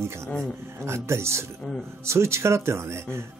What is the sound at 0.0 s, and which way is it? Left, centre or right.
Speech, right.